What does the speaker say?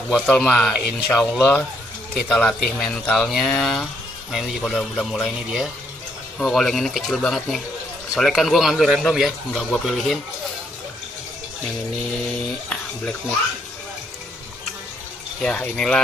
Botol mah insya Allah kita latih mentalnya. Nah ini juga udah mulai ini dia. Oh, kalau yang ini kecil banget nih. Soalnya kan gue ngambil random ya, nggak gue pilihin. Yang ini black meat. Ya inilah.